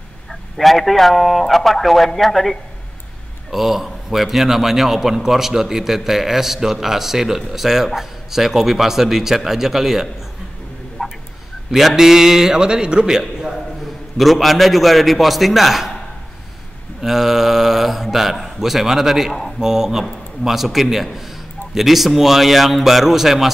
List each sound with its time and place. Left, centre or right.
0.3 s a man's voice: centre
11.0 s tick-tock: centre
11.7 s a man's voice: centre
14.1 s a man's voice: centre
17.0 s a man's voice: centre